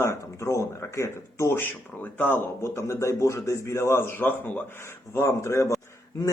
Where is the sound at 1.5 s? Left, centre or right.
Left.